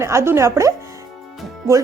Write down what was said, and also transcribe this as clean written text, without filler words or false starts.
આદુને આપણે ગોલ્ડન.